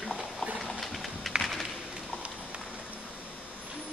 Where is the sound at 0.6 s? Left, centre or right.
Centre.